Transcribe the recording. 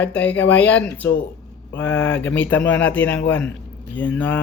Tayo kabayan. So, gamitan muna natin ang kuan. Yun na.